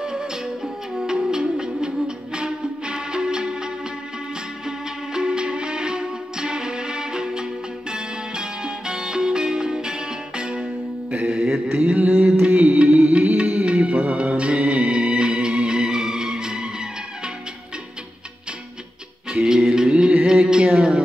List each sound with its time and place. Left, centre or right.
0.0 s music: centre
11.2 s mantra: centre
19.4 s music: centre
20.2 s a sound: centre